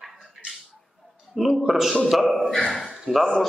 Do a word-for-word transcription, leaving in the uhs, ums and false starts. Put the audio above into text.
Ну, хорошо, да. Да, можно.